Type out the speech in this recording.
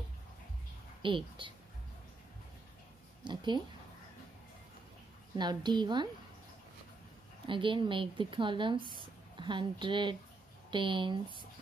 8. Okay, now D1, again make the columns 100, tens,